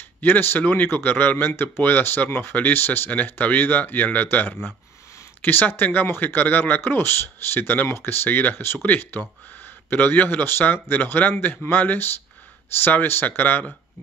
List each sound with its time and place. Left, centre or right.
0.2 s speech: left